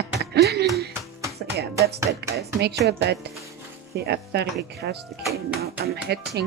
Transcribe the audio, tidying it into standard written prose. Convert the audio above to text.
So yeah, that's that, guys. Make sure that they are thoroughly crushed. Okay, now I'm